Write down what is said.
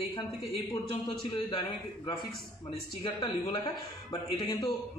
এইখান থেকে এই পর্যন্ত ছিল এই ডাইনামিক গ্রাফিক্স, মানে স্টিকারটা লিভো লেখা, বাট এটা কিন্তু